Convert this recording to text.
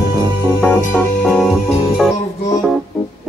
Of God.